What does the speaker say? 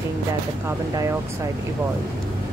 That the carbon dioxide evolved.